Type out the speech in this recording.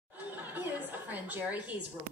He is a friend, Jerry. He's